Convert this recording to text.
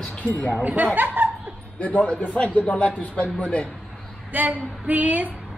ขี้เหนียวมาก The French, they don't like to spend money. Then please.